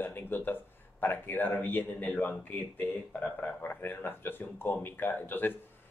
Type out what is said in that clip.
Anécdotas para quedar bien en el banquete, para generar una situación cómica. Entonces,